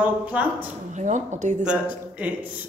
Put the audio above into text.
Plant. Oh, hang on, I'll do this. But it's